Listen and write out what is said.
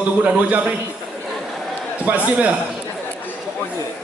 Tunggu dah 2 jam ni. Cepat sikit boleh tak?